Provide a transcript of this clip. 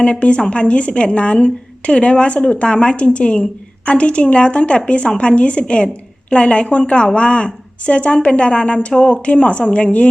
ในปี 2021 นั้น ถือได้ว่าสะดุดตามากจริงๆ อันที่จริงแล้วตั้งแต่ปี 2021 หลายๆ คนกล่าวว่าเซียวจ้านเป็นดารานำโชคที่เหมาะสมอย่างยิ่ง